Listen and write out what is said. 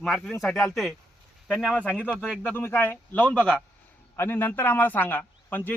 मार्केटिंगसाठी आलते, त्यांनी आम्हाला सांगितलं होतं, एकदा तुम्ही काय लावून बघा आणि नंतर आम्हाला सांगा. पण जे